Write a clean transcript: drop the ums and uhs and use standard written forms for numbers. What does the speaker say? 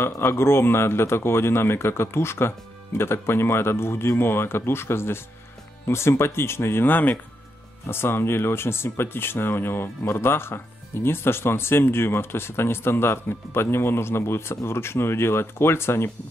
Огромная для такого динамика катушка. Я так понимаю, это двухдюймовая катушка здесь. Ну, симпатичный динамик. На самом деле очень симпатичная у него мордаха. Единственное, что он 7 дюймов, то есть это нестандартный. Под него нужно будет вручную делать кольца, они